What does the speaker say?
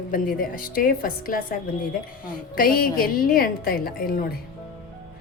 ಬಂದಿದೆ, ಅಷ್ಟೇ ಫಸ್ಟ್ ಕ್ಲಾಸಾಗಿ ಬಂದಿದೆ. ಕೈಗೆ ಎಲ್ಲಿ ಅಂಟ್ತಾ ಇಲ್ಲ. ಇಲ್ಲಿ ನೋಡಿ.